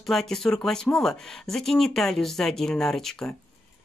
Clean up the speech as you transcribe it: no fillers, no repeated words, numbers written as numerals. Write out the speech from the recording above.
Платье 48-го, затяни талию сзади, Ильнарочка.